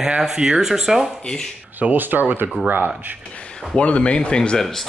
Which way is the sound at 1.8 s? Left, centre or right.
Right.